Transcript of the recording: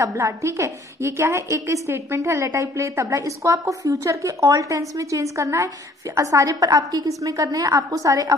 Tabla, ठीक है। ये क्या है, एक स्टेटमेंट है, let I play tabla. इसको आपको फ्यूचर के ऑल टेंस में चेंज करना है। सारे पर आपके किस में करने हैं, आपको सारे।